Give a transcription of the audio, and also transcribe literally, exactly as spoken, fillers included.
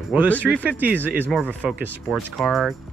Well, the three fifty is, is more of a focused sports car.